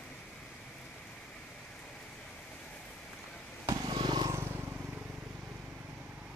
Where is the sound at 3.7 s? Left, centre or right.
Right.